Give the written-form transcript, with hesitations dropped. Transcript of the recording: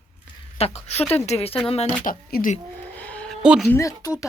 Так, що ти дивишся на мене? Так, іди. Одне тут.